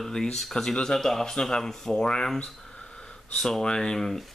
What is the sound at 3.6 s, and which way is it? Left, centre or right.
Speech, centre.